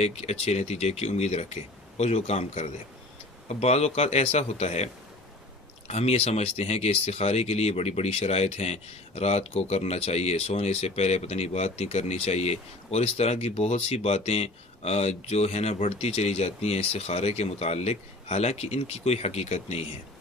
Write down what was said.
कि अच्छे नतीजे की उम्मीद रखे और जो काम कर दे। अब बाज़ औक़ात ऐसा होता है, हम ये समझते हैं कि इस्तिखारे के लिए बड़ी बड़ी शराइत हैं, रात को करना चाहिए, सोने से पहले पता नहीं बात नहीं करनी चाहिए, और इस तरह की बहुत सी बातें जो है ना बढ़ती चली जाती हैं इस्तिखारे के मुताल्लिक़, हालांकि इनकी कोई हकीकत नहीं है।